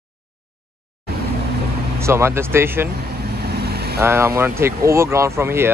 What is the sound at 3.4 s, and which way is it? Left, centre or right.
Vehicle, right.